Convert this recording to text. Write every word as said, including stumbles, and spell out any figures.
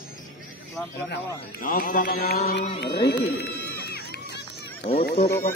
Nampaknya Ricky untuk.